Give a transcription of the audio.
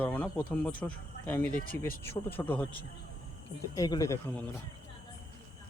পারবো না, প্রথম বছর তাই আমি দেখছি বেশ ছোট ছোট হচ্ছে, কিন্তু এগুলি দেখুন বন্ধুরা।